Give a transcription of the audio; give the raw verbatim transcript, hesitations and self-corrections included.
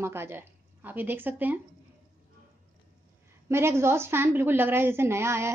आ जाए। आप ये देख सकते हैं मेरा एग्जॉस्ट फैन बिल्कुल लग रहा है जैसे नया आया है।